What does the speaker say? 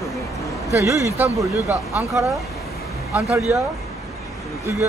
그러니까 여기 이스탄불, 여기가 앙카라, 안탈리아, 이게.